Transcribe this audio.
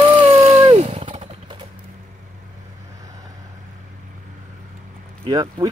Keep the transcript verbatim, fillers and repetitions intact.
Yep, we.